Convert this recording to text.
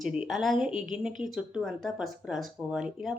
అలాగే ఈ గిన్నెకి చుట్టూ అంతా పసుపు రాసుకోవాలి. ఇలా.